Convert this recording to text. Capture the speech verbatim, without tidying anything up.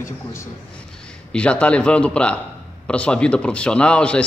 O curso. E já está levando para para sua vida profissional, já.